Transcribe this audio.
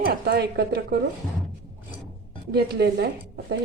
आता एकत्र करून घेतलेलं आहे. आता.